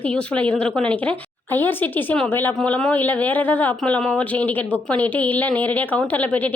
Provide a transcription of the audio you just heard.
யூஸ்ஃபுல்லாக இருந்திருக்கும்னு நினைக்கிறேன். IRCTC mobile app மூலமோ இல்லை வேறு ஏதாவது ஆப் மூலமாகவோ train ticket book பண்ணிவிட்டு, இல்லை நேரடியாக கவுண்டரில் போய்ட்டு.